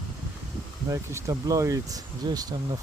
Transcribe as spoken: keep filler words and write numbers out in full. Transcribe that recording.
Na jakiś tabloid, gdzieś tam na.